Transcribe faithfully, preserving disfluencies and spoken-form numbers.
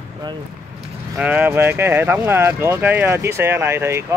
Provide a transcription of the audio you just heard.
À, về cái hệ thống của cái chiếc xe này thì có.